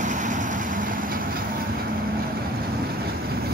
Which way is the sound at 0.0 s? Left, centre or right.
Right.